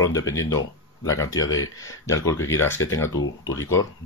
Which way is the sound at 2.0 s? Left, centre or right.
Centre.